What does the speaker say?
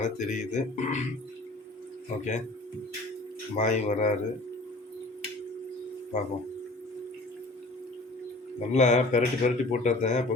தெரியுது. ஓகே, பாய் வராரு, பார்ப்போம். நல்லா பெரட்டி பெரட்டி போட்டால் தான்.